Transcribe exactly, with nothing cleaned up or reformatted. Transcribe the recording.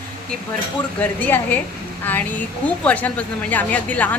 की भरपूर गर्दी आहे आणि खूप वर्षांपासून, म्हणजे आम्ही अगदी लहान.